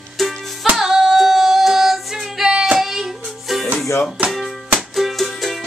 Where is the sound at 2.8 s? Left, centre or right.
Centre.